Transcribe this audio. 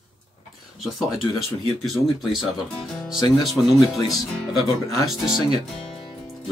So I thought I'd do this one here because the only place I ever sing this one, the only place I've ever been asked to sing it.